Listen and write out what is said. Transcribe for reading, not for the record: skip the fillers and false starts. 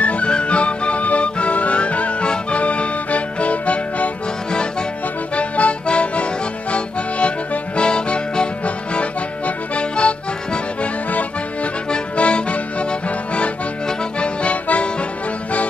(no speech)